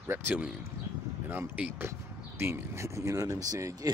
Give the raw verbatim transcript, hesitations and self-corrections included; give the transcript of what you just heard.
Reptilian, and I'm ape demon. You know what I'm saying? Yeah.